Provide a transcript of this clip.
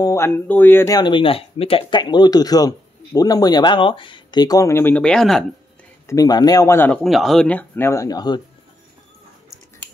Ăn đôi neo nhà mình này mới cạnh cạnh một đôi từ thường 450 nhà bác đó, thì con của nhà mình nó bé hơn hẳn. Thì mình bảo neo bao giờ nó cũng nhỏ hơn nhé, neo bao giờ nhỏ hơn.